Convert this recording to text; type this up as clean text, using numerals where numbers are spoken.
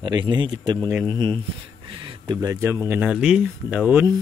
Hari ini kita belajar mengenali daun.